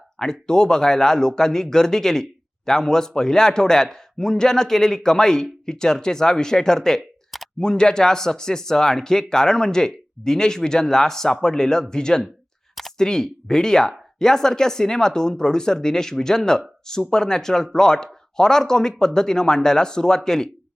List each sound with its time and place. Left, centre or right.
0.2 s a man's voice: centre